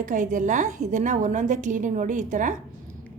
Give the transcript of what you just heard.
ಇದೆಲ್ಲ ಇದನ್ನು ಒಂದೊಂದೇ ಕ್ಲೀನಿಂಗ್ ನೋಡಿ ಈ ಥರ.